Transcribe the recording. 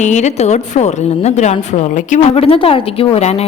നേരെ തേർഡ് ഫ്ലോറിൽ നിന്ന് ഗ്രൗണ്ട് ഫ്ലോറിലേക്ക്, അവിടുന്ന് താഴത്തേക്ക് പോരാനായിട്ട്.